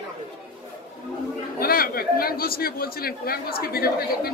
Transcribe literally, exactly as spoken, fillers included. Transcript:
দাদা, কুণাল ঘোষ নিয়ে বলছিলেন, কুণাল ঘোষ কি বিজেপিতে যোগদান?